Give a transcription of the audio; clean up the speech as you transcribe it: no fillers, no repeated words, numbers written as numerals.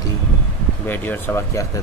ভিডিওর সবাকি।